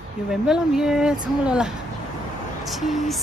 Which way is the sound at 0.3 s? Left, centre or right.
Centre.